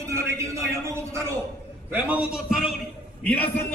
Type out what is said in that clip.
ことができるのは山本太郎。山本太郎に皆さんの。